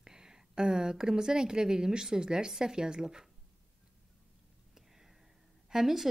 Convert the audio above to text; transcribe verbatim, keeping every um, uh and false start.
Qırmızı rənglə verilmiş sözlər səhv yazılıb. Həmin